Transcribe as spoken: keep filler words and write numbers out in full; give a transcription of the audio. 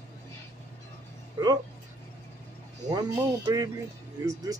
Oh, one more, baby. Is this